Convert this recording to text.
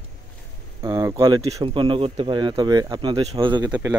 Quality সম্পন্ন করতে পারি না, তবে আপনাদের সহযোগিতা পেলে।